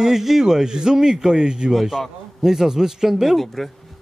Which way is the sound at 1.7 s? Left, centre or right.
Centre.